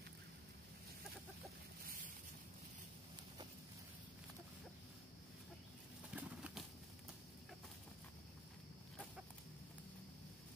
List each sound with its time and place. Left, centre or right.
6.1 s bird: centre